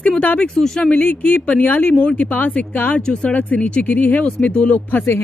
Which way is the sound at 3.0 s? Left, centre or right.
Centre.